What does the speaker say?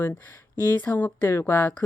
이 성읍들과 그